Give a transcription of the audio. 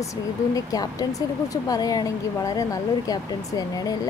ശ്രീതുവിന്റെ ക്യാപ്റ്റൻസിനെ കുറിച്ച് പറയുകയാണെങ്കിൽ വളരെ നല്ലൊരു ക്യാപ്റ്റൻസി തന്നെയാണ്.